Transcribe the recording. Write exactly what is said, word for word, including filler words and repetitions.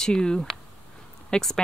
To expand.